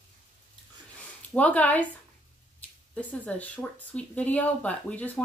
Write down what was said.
Well, guys, this is a short, sweet video, but we just